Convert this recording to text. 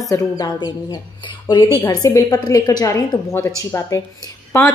ज़रूर डाल देनी है। और यदि घर से बेलपत्र लेकर जा रहे हैं तो बहुत अच्छी बात है। 5